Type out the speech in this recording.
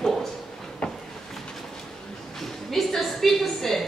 Report. Mr. Speaker, Sir,